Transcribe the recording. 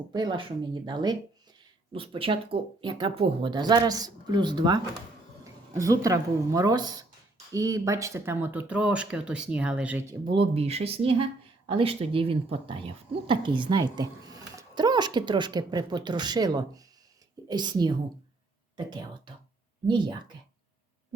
Купила, що мені дали. Ну, спочатку, яка погода. Зараз +2. З утра був мороз, і бачите, там ото трошки ото сніга лежить. Було більше сніга, але ж тоді він потаяв. Ну, такий, знаєте, трошки-трошки припотрушило снігу. Таке ото, ніяке.